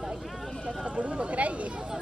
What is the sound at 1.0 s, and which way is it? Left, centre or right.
Speech, right.